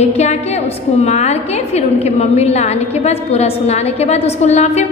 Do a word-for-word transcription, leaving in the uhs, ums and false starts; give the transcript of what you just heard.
लेके आके उसको मार के फिर उनके मम्मी ला आने के बाद पूरा सुनाने के बाद उसको ला फिर।